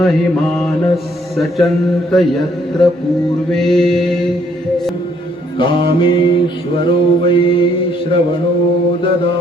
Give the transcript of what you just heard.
महिमानः सचन्त यत्र पूर्वे। कामेश्वरो वै श्रवणो ददा।